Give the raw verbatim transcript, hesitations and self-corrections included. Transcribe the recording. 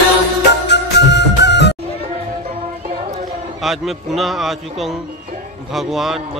आज मैं पुनः आ चुका हूँ भगवान।